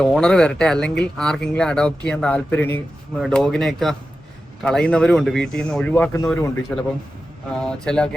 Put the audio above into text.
Owner വരട്ടെ, അല്ലെങ്കിൽ ആർക്കെങ്കിലും അഡോപ്റ്റ് ചെയ്യാൻ താല്പര്യം. ഇനി ഡോഗിനെയൊക്കെ കളയുന്നവരുമുണ്ട്, വീട്ടിൽ നിന്ന് ഒഴിവാക്കുന്നവരുമുണ്ട്. ചിലപ്പം ചില.